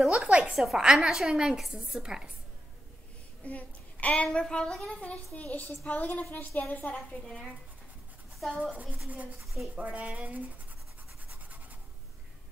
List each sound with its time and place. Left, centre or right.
0.1 s a woman's voice: right
0.5 s a woman's voice: centre
3.4 s a child's voice: left
5.0 s a child's voice: left
8.4 s speech: centre
8.7 s a sound: right